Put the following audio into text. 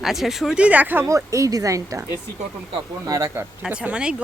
আচ্ছা, শুরুতেই দেখাবো এই ডিজাইনটা। এসি কটন কাপড়, নায়রা কাট। আচ্ছা, মানে।